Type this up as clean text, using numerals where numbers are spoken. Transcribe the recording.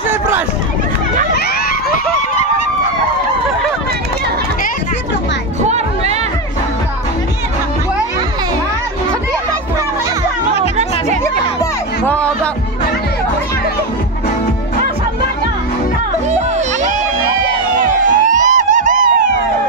Prize. Oh, da.